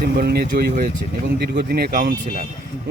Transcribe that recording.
Symbol নিয়ে জয়ী হয়েছেন এবং দীর্ঘদিনের কাউন্সিলর।